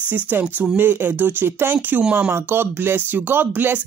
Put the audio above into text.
System to May Edochie. Thank you, Mama. God bless you. God bless.